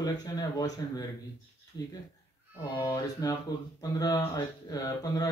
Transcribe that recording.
Collection है wash and where की, ठीक है। और इसमें आपको 15।